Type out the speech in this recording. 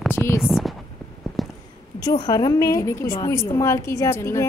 चीज़। जो हरम में खुशबू इस्तेमाल की जाती है।